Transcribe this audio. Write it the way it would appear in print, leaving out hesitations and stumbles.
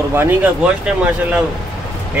कुर्बानी का गोश्त है माशाल्लाह।